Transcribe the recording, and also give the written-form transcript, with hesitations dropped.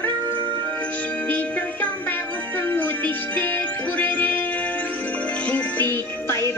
Би зохион байгуулсан үдэшлэг бүрээрээ бүгдийг баяр.